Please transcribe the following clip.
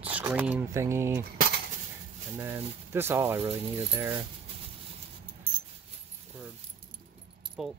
Screen thingy. And then this is all I really needed there. Were bolt.